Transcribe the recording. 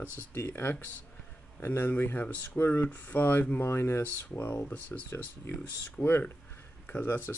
That's just dx. And then we have a square root 5 minus, well, this is just u squared, because that's just